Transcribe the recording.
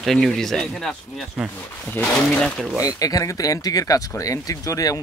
এটা new design. এখানে নিয়ে আসুন। এটা মিনাকের ওয়ার্ক। এখানে কিন্তু এন্টিকের কাজ করে, এন্টিক জরি এবং।